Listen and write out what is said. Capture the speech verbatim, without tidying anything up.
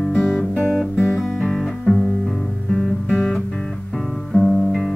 (no speech)